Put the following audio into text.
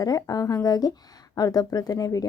ಹಾಗಾಗಿ ಅವ್ರದ್ದೊಬ್ರದ್ದನ್ನೇ ವೀಡಿಯೋ.